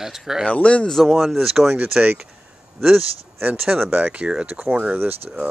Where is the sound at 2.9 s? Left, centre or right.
Right.